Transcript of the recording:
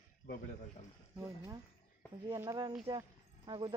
बबड्यासारखं आमचं. हो ना, म्हणजे येणाऱ्यांच्या अगोदर.